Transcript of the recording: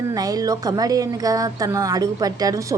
9లో కమెడియన్గా తను అడుగు పెట్టాడు. సో.